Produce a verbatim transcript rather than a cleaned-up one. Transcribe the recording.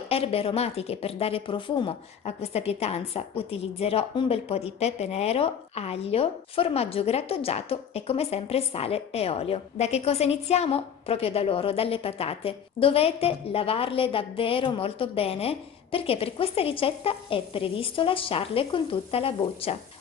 Erbe aromatiche per dare profumo a questa pietanza. Utilizzerò un bel po' di pepe nero, aglio, formaggio grattugiato e come sempre sale e olio. Da che cosa iniziamo? Proprio da loro, dalle patate. Dovete lavarle davvero molto bene perché per questa ricetta è previsto lasciarle con tutta la buccia.